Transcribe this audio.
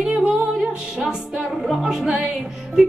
Не будешь осторожной, ты.